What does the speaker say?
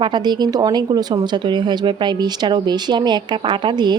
আটা দিয়ে কিন্তু অনেকগুলো সমোসা তৈরি হয়ে যাবে, প্রায় 20টারও বেশি। আমি 1 কাপ আটা দিয়ে